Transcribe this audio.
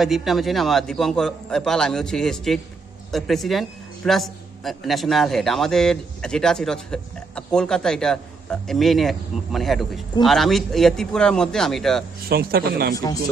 দীপ নামে চিনি, আমার দীপঙ্কর পাল, আমি হচ্ছি state president plus national head. আমাদের যেটা আছে এটা হচ্ছে কলকাতা, এটা মেইন মানে হেড অফিস। আর আমি ত্রিপুরার মধ্যে আমি এটা। সংস্থাটার নাম কি?